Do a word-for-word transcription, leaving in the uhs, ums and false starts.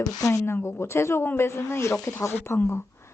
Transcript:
붙어 있는 거고 최소 공배수는 이렇게 다 곱한 거.